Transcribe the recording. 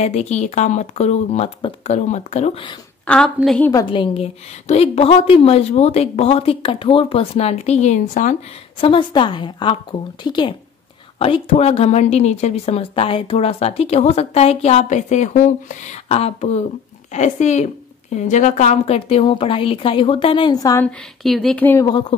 दे कि ये काम मत करो, मत करो, मत करो, आप नहीं बदलेंगे। तो एक बहुत ही मजबूत, एक बहुत ही कठोर पर्सनालिटी ये इंसान समझता है आपको, ठीक है। और एक थोड़ा घमंडी नेचर भी समझता है थोड़ा सा, ठीक है। हो सकता है कि आप ऐसे हो, आप ऐसे जगह काम करते हो, पढ़ाई लिखाई होता है ना इंसान की देखने में बहुत।